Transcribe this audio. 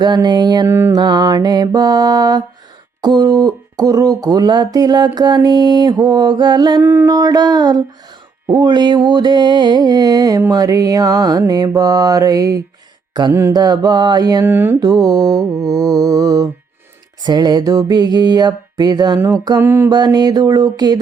ಮಗನೆಯನ್ನಾಣೆ ಬಾ, ಕುರುಕುಲ ತಿಲಕ ನೀ ಹೋಗಲೆನ್ನೊಡಲ್ ಉಳಿವುದೇ ಮರಿಯಾನೆ ಬಾರೈ ಕಂದ ಬಾಯೆಂದು ಸೆಳೆದು ಬಿಗಿಯಪ್ಪಿದನು ಕಂಬನಿದುಳುಕಿದ.